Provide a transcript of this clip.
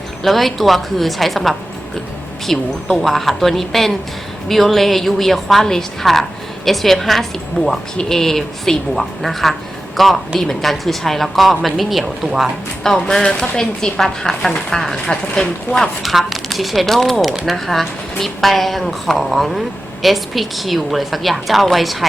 แล้วก็อีกตัวคือใช้สำหรับ ผิวตัวค่ะ ตัวนี้เป็น Biore UV Aqua Rich ค่ะ SPF 50บวก PA 4บวกนะคะ ก็ดีเหมือนกันคือใช้แล้วก็มันไม่เหนียวตัว ต่อมาก็เป็นจิปาถะต่างๆ ค่ะ จะเป็นพวกพับชิเชโดนะคะ มีแป้งของ SPQ อะไรสักอย่างจะเอาไว้ใช้